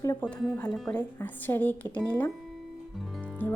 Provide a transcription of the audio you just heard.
প্রথমে ভালো করে আঁশ ছাড়িয়ে কেটে নিলাম।